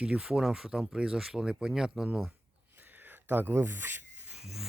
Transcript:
Телефоном, що там произошло, непонятно, но. Так, ви.